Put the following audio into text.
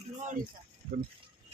ನೋಡಿ ಸರ್.